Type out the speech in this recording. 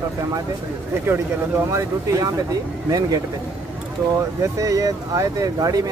से हम आए थे सिक्योरिटी के लिए, तो हमारी ड्यूटी यहाँ पे थी मेन गेट पे। तो जैसे ये आए थे गाड़ी में।